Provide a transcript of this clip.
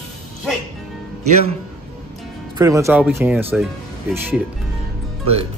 Shit. Yeah. It's pretty much all we can say is shit. But.